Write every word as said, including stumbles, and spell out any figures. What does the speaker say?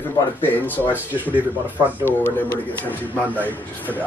By the bin, so I suggest we leave it by the front door, and then when it gets emptied Monday, we'll just fill it up.